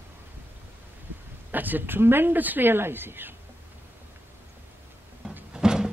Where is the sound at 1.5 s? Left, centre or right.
Right.